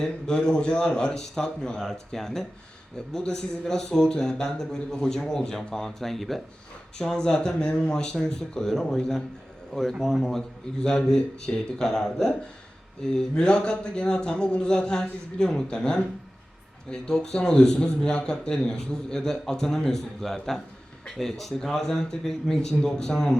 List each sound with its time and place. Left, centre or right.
0.0 s speech: centre